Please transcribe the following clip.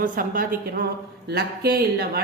சம்பாதிக்கிறோம், லக்கே இல்லை.